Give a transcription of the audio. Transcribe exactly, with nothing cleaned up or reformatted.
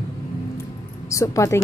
So பார்த்தீங்க.